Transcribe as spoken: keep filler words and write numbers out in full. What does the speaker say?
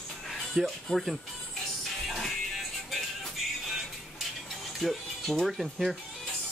Yep, working. Yep, we're working here.